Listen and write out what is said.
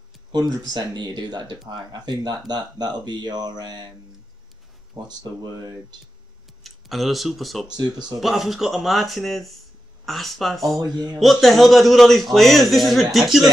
100% need to do that, Depay. I think that'll be your what's the word? Another super sub. Super sub. But I've just got a Martinez, Aspas. Oh yeah. What the hell do I do with all these players? This is ridiculous.